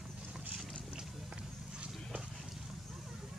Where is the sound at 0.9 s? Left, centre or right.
Right.